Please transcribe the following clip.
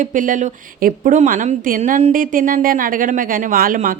పిల్లలు ఎప్పుడు మనం తినండి తినండి అని అడగడమే కానీ వాళ్ళు మాకు.